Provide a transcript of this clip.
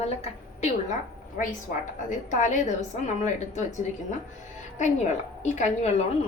നല്ല കട്ടിയുള്ള rice water, അതായത് തലേ ദിവസം നമ്മൾ എടുത്തു വച്ചിരിക്കുന്ന കഞ്ഞിവെള്ളം. ഈ കഞ്ഞിവെള്ളമാണ്.